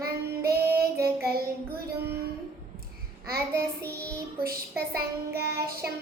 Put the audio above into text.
വന്ദേ ജഗൽഗുരും. അതസി പുഷ്പസങ്കാശം.